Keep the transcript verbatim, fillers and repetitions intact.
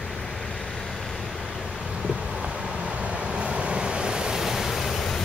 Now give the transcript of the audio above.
(no speech)